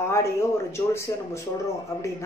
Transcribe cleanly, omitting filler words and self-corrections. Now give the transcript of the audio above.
ஆடையோ ஒரு ஜுவல்ஸையோ நம்ம சொல்கிறோம் அப்படின்னா.